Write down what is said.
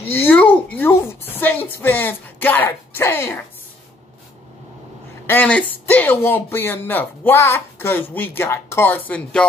You Saints fans got a chance. And it still won't be enough. Why? Because we got Carson.